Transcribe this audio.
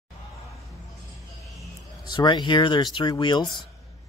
So right here, there's three wheels.